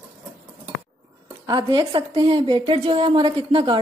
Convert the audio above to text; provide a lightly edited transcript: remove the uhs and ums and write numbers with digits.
आप देख सकते हैं बैटर जो है हमारा कितना गाढ़ा।